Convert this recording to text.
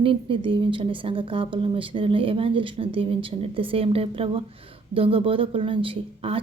అన్నింటినీ దీవించండి. సంఘ కాపలను, మిషనరీలను, ఎవాంజలిస్టులను దీవించండి. At the same time ప్రభు, దొంగ బోధకుల నుంచి,